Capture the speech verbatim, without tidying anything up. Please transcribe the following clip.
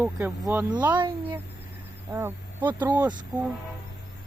Уроки в онлайні е, потрошку.